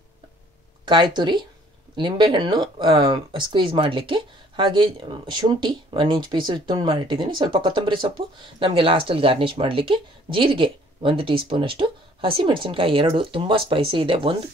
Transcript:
ಕಾಯಿ ತುರಿ, ಲಿಂಬೆಹಣ್ಣು ಸ್ಕ್ವೀಸ್ ಮಾಡಲಿಕ್ಕೆ, ಹಾಗೆ ಶುಂಠಿ 1 ಇಂಚ್ ಪೀಸು ತುಂಡು ಮಾಡಿಟ್ಟಿದ್ದೀನಿ. ಸ್ವಲ್ಪ ಕೊತ್ತಂಬರಿ ಸೊಪ್ಪು ನಮಗೆ ಲಾಸ್ಟಲ್ಲಿ ಗಾರ್ನಿಷ್ ಮಾಡಲಿಕ್ಕೆ, ಜೀರಿಗೆ 1 ಟೀ ಸ್ಪೂನಷ್ಟು, ಹಸಿಮೆಣಸಿನ್ಕಾಯಿ 2, ತುಂಬ ಸ್ಪೈಸಿ ಇದೆ, ಒಂದು.